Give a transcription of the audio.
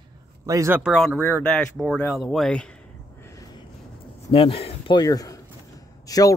Lays up there on the rear dashboard out of the way. Then pull your shoulder.